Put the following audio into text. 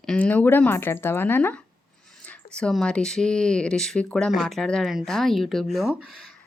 నువ్వు కూడా మాట్లాడతావా నాన్న? సో మా రిష్విక్ కూడా మాట్లాడతాడంట యూట్యూబ్లో.